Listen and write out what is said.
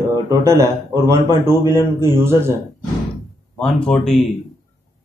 Total है और 1.2 billion उनके यूजर्स हैं। 140।